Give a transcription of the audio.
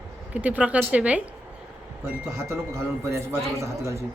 किती प्रकारचे बाई. परी, तू हात नको घालून परी, अशी बाजूला हात घालशील.